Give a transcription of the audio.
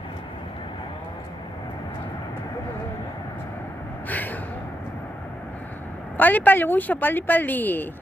빨리빨리 오셔, 빨리빨리.